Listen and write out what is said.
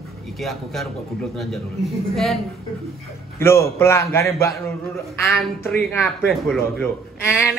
Iki aku ki arep kok gundul tenan Jarul. Ben. Iki lho, pelanggane Mbak Nurul antri kabeh bolo iki lho. Enek.